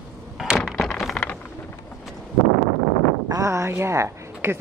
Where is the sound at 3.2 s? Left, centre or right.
Right.